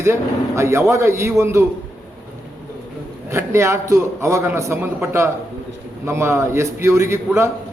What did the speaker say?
ಇದೆ. ಯಾವಾಗ ಈ ಒಂದು ಘಟನೆ ಆಗ್ತು, ಅವಾಗ ನಾನು ಸಂಬಂಧಪಟ್ಟ ನಮ್ಮ SP ಅವರಿಗೆ ಕೂಡ.